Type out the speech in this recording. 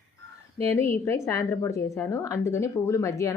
నేను ఈ ఫ్రై సాయంత్రం పూట చేశాను, అందుకని పువ్వులు మధ్యాహ్నం.